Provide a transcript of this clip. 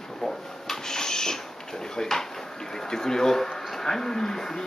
よし、じゃあリハ行ってくるよ。タイムリースリー。